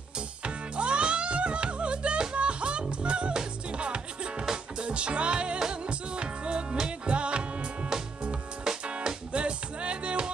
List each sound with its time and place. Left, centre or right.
0.4 s music: right
8.7 s music: centre
9.3 s music: right